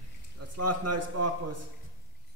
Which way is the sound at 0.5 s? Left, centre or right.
Right.